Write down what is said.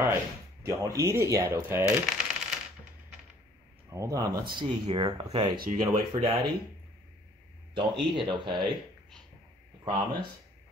All right, don't eat it yet, okay? Hold on, let's see here. Okay, so you're going to wait for Daddy? Don't eat it, okay? You promise?